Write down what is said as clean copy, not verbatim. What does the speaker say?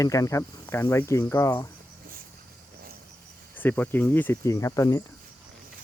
ช่นกันครับ การไว้กิ่งก็10กว่ากิ่ง20กิ่งครับต้นนี้